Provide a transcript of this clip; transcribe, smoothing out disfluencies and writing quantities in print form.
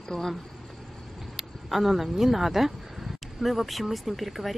Что оно нам не надо. Ну и, в общем, мы с ним переговорили.